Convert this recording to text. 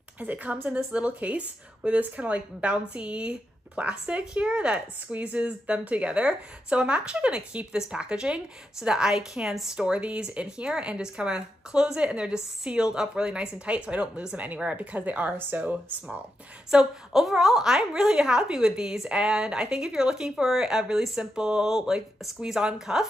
is it comes in this little case with this kind of like bouncy plastic here that squeezes them together. So I'm actually gonna keep this packaging so that I can store these in here and just kind of close it, and they're just sealed up really nice and tight so I don't lose them anywhere because they are so small. So overall, I'm really happy with these, and I think if you're looking for a really simple like squeeze on cuff,